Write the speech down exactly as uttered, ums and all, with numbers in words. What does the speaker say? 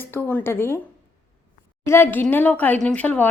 ఉంటుంది. ఇలా గిన్నెలో ఒక ఐదు నిమిషాలు.